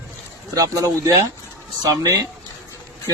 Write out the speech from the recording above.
तर आपल्याला उद्या सामने.